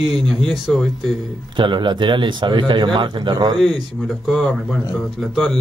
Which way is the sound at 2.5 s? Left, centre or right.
Right.